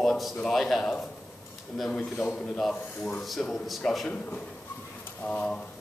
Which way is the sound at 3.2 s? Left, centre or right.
Centre.